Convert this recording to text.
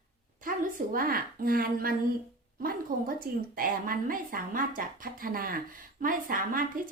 ท่านรู้สึกว่างานมันมั่นคงก็จริง แต่มันไม่สามารถจะพัฒนา ไม่สามารถที่จะ